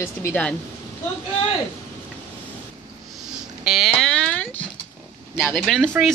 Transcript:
To be done. Okay. And now they've been in the freezer.